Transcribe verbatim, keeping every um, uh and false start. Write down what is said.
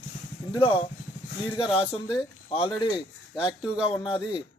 ఇందులో క్లియర్గా రాసి ఉంది, ఆల్రెడీ యాక్టివ్గా ఉన్నది.